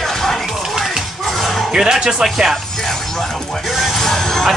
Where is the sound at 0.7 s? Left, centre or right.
Centre.